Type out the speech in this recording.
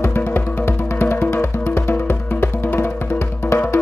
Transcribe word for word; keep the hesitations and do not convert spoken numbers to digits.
(no speech)